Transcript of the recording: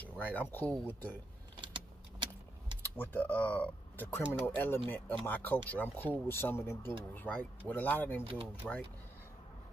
Right? I'm cool with the criminal element of my culture. I'm cool with some of them dudes, right? With a lot of them dudes, right?